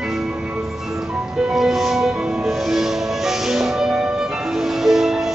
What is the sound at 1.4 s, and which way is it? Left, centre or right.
Music, centre.